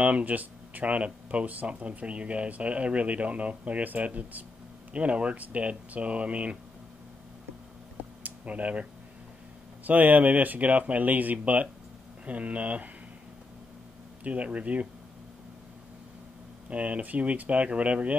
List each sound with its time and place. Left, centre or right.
0.0 s speech: right
8.2 s a sound: right
9.8 s speech: right
14.2 s speech: right
16.6 s speech: right